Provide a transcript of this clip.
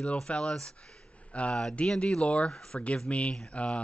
Little fellas. D&D lore, forgive me.